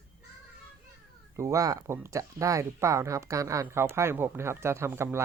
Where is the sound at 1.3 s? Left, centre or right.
Centre.